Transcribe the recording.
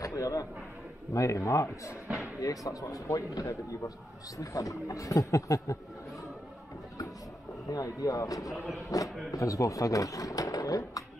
Clear, eh? Mighty Max. Yes, that's what I was pointing to, but you were sleeping. No idea. It's got figures. Eh?